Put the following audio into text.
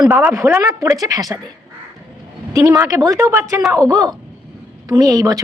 বাবা ভোলানাথ পড়েছে ফ্যাসাদে। তিনি মাকে বলতেও পারছেন না, ওগো তুমি এই বছর।